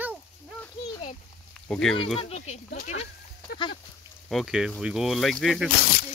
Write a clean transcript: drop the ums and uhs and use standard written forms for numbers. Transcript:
No, blockaded. Okay, we go. Okay, we go like this.